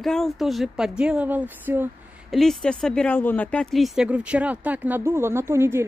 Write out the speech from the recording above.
Тоже подделывал все. Листья собирал, вон опять листья. Я говорю, вчера так надуло, на той неделе.